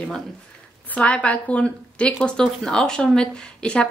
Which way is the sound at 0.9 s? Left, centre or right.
Centre.